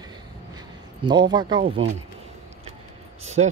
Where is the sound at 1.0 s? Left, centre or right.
Centre.